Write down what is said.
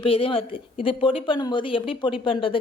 இப்போ இதே இது பொடி பண்ணும்போது எப்படி பொடி பண்ணுறது?